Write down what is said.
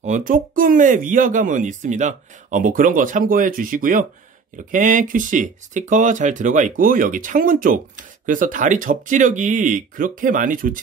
조금의 위화감은 있습니다. 뭐 그런 거 참고해 주시고요. 이렇게 QC 스티커 잘 들어가 있고 여기 창문 쪽, 그래서 다리 접지력이 그렇게 많이 좋지.